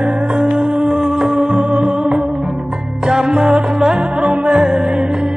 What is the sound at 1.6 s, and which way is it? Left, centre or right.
Music, centre.